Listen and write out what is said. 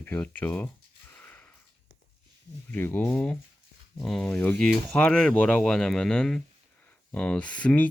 배웠죠. 그리고 여기 화를 뭐라고 하냐면은.